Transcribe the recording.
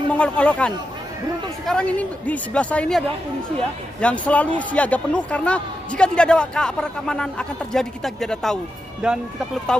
Mengolok-olokan. Beruntung sekarang ini di sebelah saya ini adalah polisi ya, yang selalu siaga penuh karena jika tidak ada aparat keamanan akan terjadi kita tidak tahu. Dan kita perlu tahu.